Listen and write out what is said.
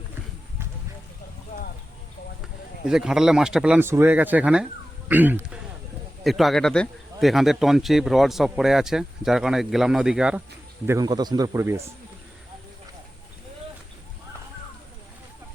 এই যে ঘাটালে মাস্টার প্ল্যান শুরু হয়ে গেছে এখানে একটু আগেটাতে। তো এখান থেকে টনচিপ রড সব পড়ে আছে, যার কারণে গেলাম না ওদিকে আর। দেখুন কত সুন্দর পরিবেশ।